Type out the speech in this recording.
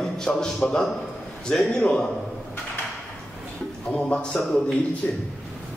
Hiç çalışmadan zengin olan. Ama maksat o değil ki.